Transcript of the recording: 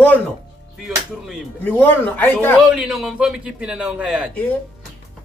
Wolno. Fii yo tournu yimɓe. Mi wolno, ay. So wowli non on fof mi cippinana on hayaaji.